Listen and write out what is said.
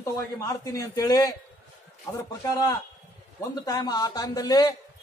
ಮಾಡ್ತೀನಿ ಅಂತೇಳಿ ಅದರ ಪ್ರಕಾರ ಒಂದು ಟೈಮ್ ಆ ಟೈಮ್ದಲ್ಲಿ.